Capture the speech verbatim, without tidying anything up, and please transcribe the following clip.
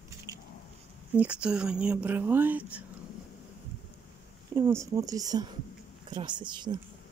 Никто его не обрывает. И он смотрится красочно.